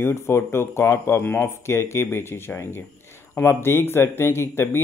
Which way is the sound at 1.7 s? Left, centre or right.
Left.